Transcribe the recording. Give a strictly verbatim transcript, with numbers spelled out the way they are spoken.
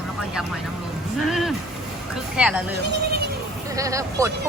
แล้วก็ยำหอยนางรม คึกแค่ละลืม ปวด